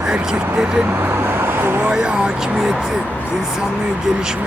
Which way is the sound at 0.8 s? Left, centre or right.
Right.